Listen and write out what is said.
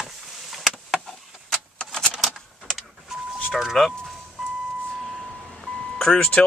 Start it up. Cruise tilt.